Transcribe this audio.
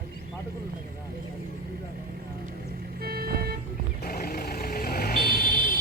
పాతగుళ్ళు ఉంటాయి కదా.